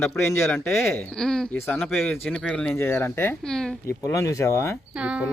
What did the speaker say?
అప్పుడు ఏం చేయాలంటే ఈ సన్న పేగులు చిన్న పేగులను ఏం చేయాలంటే ఈ పుల్లం చూసావా, ఈ.